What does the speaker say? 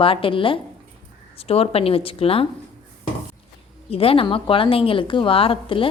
பாட்டிலில் ஸ்டோர் பண்ணி வச்சுக்கலாம். இதை நம்ம குழந்தைங்களுக்கு வாரத்தில்